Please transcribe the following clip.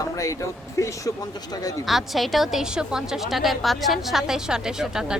আমরা এটাও 2350 টাকায় দিব। আচ্ছা, এটাও 2350 টাকায় পাচ্ছেন, 2700-2800 টাকার।